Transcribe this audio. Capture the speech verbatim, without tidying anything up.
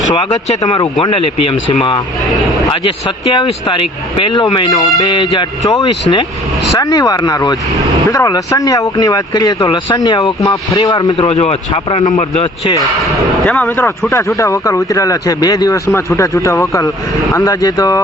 સ્વાગત છે તમારું ગોંડલ એપીએમસીમાં. આજે સત્યાવીસ તારીખ, પહેલો મહિનો બે હજાર ચોવીસને શનિવારના રોજ મિત્રો લસણની આવકની વાત કરીએ તો લસણની આવકમાં ફરીવાર મિત્રો જો છાપરા નંબર દસ છે, તેમાં મિત્રો છૂટા છૂટા વકલ ઉતરેલા છે. બે દિવસમાં છૂટા છૂટા વકલ અંદાજે તો.